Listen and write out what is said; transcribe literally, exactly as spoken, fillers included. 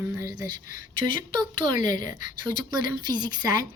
Çocuk doktorları çocukların fiziksel.